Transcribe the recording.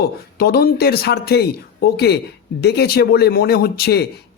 তদন্তের স্বার্থেই ওকে ডেকেছে বলে মনে হচ্ছে।